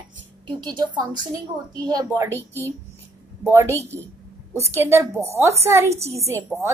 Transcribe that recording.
क्योंकि जो फंक्शनिंग होती है बॉडी की उसके अंदर बहुत सारी चीजें, बहुत।